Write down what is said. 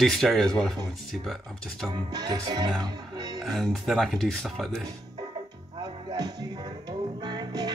Do stereo as well if I wanted to, but I've just done this for now. And then I can do stuff like this.